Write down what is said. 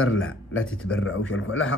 لا تتبرعوش الكحل.